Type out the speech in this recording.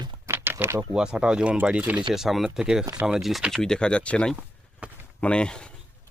তত কুয়াশাটাও যেমন বাড়িয়ে চলেছে, সামনের থেকে সামনের জিনিস কিছুই দেখা যাচ্ছে নাই, মানে।